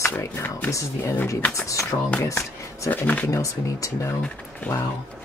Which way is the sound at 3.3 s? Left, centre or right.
Left.